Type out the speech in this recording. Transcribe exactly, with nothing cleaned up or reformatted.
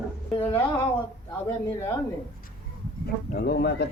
แล้วเขาเอาแบบนี้แล้วนี่ เอาลงมาก็